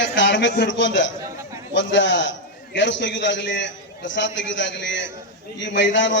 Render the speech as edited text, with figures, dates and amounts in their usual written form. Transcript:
ಕಾರ್ಮಿಕ ಹಿಡ್ಕೊಂಡ ಒಂದ ಗೆರಸ್ ತೆಗಿಯೋದಾಗ್ಲಿ, ಕಸ ತೆಗಿಯೋದಾಗ್ಲಿ, ಈ ಮೈದಾನ.